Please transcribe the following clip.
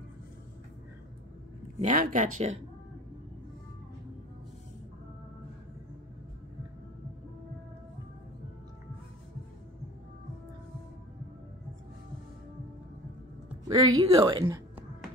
Now I've got you. Where are you going?